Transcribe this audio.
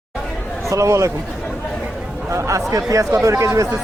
আসসালামু আলাইকুম। আজকে পেঁয়াজ কত করে কেজি বেচতেছেন?